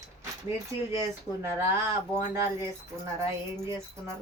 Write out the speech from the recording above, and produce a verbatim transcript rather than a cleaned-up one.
మిర్చీలు చేసుకున్నారా, బోండాలు చేసుకున్నారా, ఏం చేసుకున్నారు?